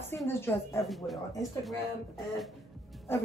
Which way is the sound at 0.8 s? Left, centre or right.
Centre.